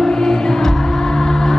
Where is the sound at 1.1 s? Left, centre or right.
Centre.